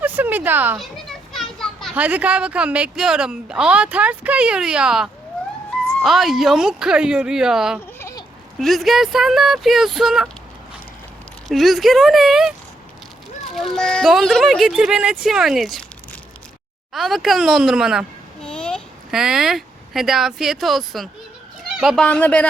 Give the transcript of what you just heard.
Musun bir daha? Şimdi nasıl kayacağım ben? Hadi kay bakalım, bekliyorum. Aa, ters kayıyor ya. Aa, yamuk kayıyor ya. Rüzgar, sen ne yapıyorsun? Rüzgar, o ne? Dondurma getir, ben açayım anneciğim. Al bakalım dondurmanı. Ne? He? Hadi afiyet olsun. Babanla beraber.